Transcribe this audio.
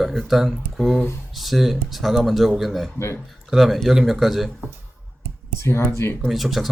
일단 9, C, 4가 먼저 오겠네. 네. 그 다음에 여기 몇 가지? 세 가지. 그럼 이쪽 작성.